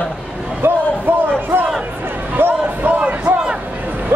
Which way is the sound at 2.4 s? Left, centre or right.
Right.